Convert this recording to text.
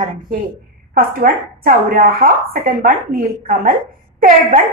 Hai. First one Chauraha, second one Nilkamal, third one.